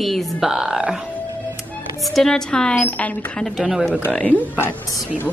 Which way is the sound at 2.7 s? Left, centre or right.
Left.